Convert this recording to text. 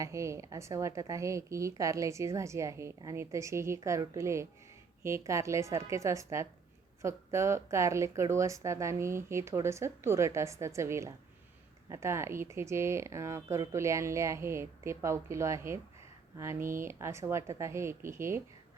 आहे. असं वाटत आहे की ही कारल्याचीच भाजी आहे आणि तसेही करटुले हे कारल्यासारखेच असतात, फक्त कारले कडू असतात आणि हे थोडंसं तुरट असतं चवीला. आता इथे जे करटुले आणले आहेत ते पाव किलो आहेत आणि असं वाटत आहे की हे.